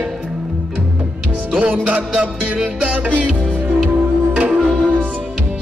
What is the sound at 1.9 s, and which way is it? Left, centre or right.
Music, right.